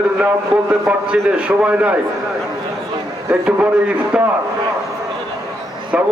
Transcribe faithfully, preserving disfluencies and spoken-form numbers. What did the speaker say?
নাম বলতে পারছি না, সময় নাই, একটু পরে ইফতার।